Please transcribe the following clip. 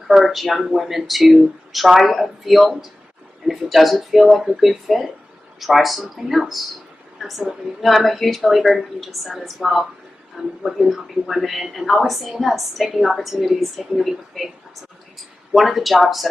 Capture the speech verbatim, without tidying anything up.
Encourage young women to try a field, and if it doesn't feel like a good fit, try something else. Absolutely. No, I'm a huge believer in what you just said as well. Um, working and helping women and always saying yes, taking opportunities, taking a leap of faith. Absolutely. One of the jobs that